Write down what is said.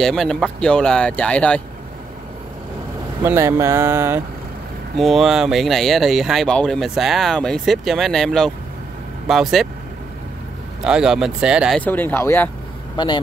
Vậy mấy anh em bắt vô là chạy thôi. Mấy anh em mua miệng này thì hai bộ thì mình sẽ miễn ship cho mấy anh em luôn, bao ship. Đó, rồi mình sẽ để số điện thoại á, mấy anh em.